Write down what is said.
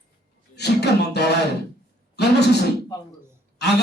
শিক্ষা মন্ত্রণালয়ের কর্মসূচি।